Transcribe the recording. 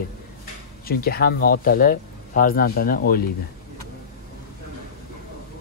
Chunki hamma otalar farzandini o'ylaydi.